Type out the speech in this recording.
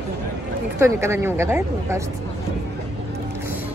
Никто никогда не угадает, мне кажется.